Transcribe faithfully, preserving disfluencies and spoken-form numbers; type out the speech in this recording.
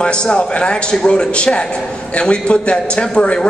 Myself, and I actually wrote a check, and we put that temporary